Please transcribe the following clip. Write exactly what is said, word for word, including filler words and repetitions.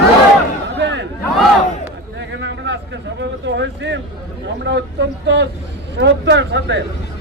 যাবেন? আচ্ছা, এখানে আমরা আজকে সমবেত হয়েছি, আমরা অত্যন্ত শ্রদ্ধার সাথে।